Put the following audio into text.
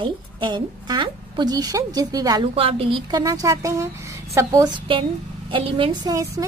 N and position, जिस भी value को आप डिलीट करना चाहते हैं। सपोज 10 एलिमेंट्स हैं इसमें।